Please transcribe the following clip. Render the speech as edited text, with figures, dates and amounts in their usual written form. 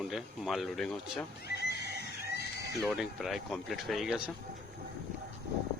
মাল লোডিং হচ্ছে, লোডিং প্রায় কমপ্লিট হয়ে গেছে।